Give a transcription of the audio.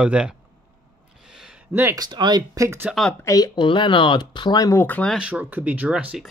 There. Next, I picked up a Lanard Primal Clash, or it could be Jurassic